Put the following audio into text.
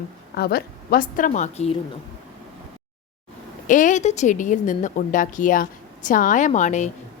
അവർ വസ്ത്രമാക്കിയിരുന്നു. ഏത് ചെടിയിൽ നിന്ന് ഉണ്ടാക്കിയ ചായമാണ്?